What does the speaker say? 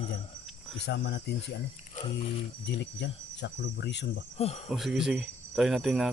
Dyan. Isama natin si ano, si Jilik dyan sa collaboration ba. Oh, sige, sige. Try natin na.